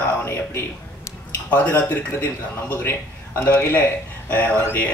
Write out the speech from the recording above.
அவனை எப்படி பாதுகாத்திருக்கிறது என்று நான் நம்புகிறேன். அந்த வகையில் அவனுடைய